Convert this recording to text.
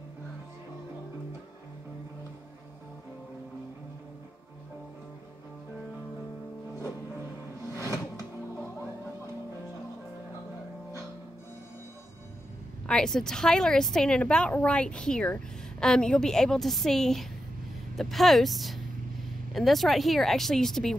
All right, so Tyler is standing about right here. You'll be able to see the post, and this right here actually used to be